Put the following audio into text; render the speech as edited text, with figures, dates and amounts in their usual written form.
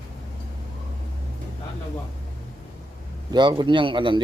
ตัดแล้วบ่ เดี๋ยวเพิ่นยังอันนั้น